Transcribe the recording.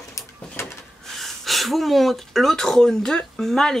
Je vous montre le trône de Maléfique.